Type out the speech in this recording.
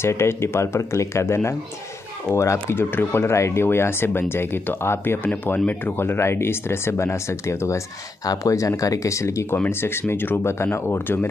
Set as default पर click कर देना और आपकी जो ट्रूकॉलर आईडी है वो यहाँ से बन जाएगी। तो आप ही अपने फ़ोन में ट्रूकॉलर आईडी इस तरह से बना सकते हो। तो गाइस आपको ये जानकारी कैसी लगी कमेंट सेक्शन में ज़रूर बताना, और जो मेरे